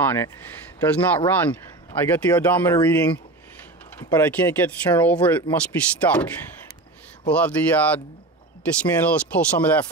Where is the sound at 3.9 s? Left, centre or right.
Centre.